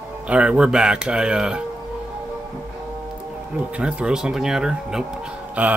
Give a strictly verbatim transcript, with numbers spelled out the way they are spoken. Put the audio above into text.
All right, we're back. I, uh... Ooh, can I throw something at her? Nope. Uh,